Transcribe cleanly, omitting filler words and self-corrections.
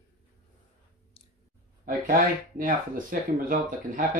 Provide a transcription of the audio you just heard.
Okay, now for the second result that can happen.